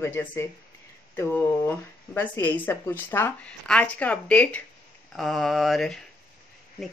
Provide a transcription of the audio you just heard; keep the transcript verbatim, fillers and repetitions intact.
वजह से। तो बस यही सब कुछ था आज का अपडेट। और।